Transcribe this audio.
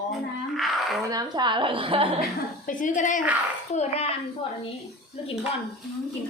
น้ โอ้น้ำชาแล้วค่ะ ไปซื้อก็ได้เปิดร้านทอดอันนี้หรือกินก่อนกิน